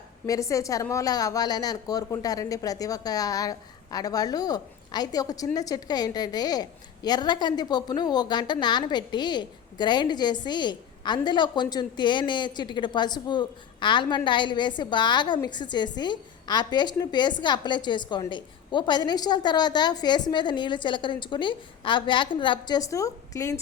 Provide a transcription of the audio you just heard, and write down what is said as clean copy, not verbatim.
మెరిసే చర్మంలా అవ్వాలని అని కోరుకుంటారండి ప్రతి ఒక్క ఆడవాళ్ళు. అయితే ఒక చిన్న చిట్కా ఏంటంటే, ఎర్ర కందిపప్పును ఓ గంట నానబెట్టి గ్రైండ్ చేసి అందులో కొంచెం తేనె, చిటికెడు పసుపు, ఆల్మండ్ ఆయిల్ వేసి బాగా మిక్స్ చేసి ఆ పేస్ట్ను ఫేస్గా అప్లై చేసుకోండి. ఓ 10 నిమిషాల తర్వాత ఫేస్ మీద నీళ్లు చిలకరించుకుని ఆ ప్యాక్ని రబ్ చేస్తూ క్లీన్.